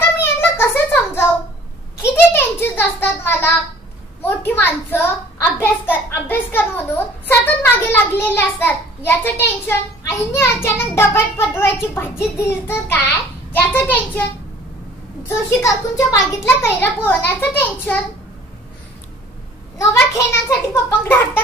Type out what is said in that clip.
आता मी यांना कसं समजावू? किती टेन्शन असतात मला. मोठी माणसं अभ्यास कर अभ्यास कर म्हणून सतत मागे लागलेले असतात, याचं टेन्शन. आईने अचानक डब्यात पटवायची भाजी दिली तर काय, याचं टेन्शन. जोशी काकूंच्या बागेतला कैरा पोहण्याचं टेन्शन. नव्या खेळण्यासाठी पप्पांकडे हट्ट.